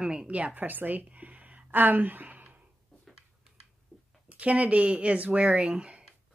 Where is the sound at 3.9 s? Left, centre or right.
Centre.